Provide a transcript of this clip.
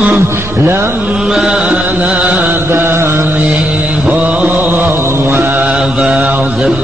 لما ناداني هو.